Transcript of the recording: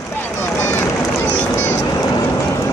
Perro.